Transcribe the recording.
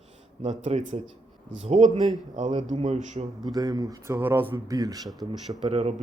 На 30 згодний, але думаю, що буде йому цього разу більше, тому що переробляти.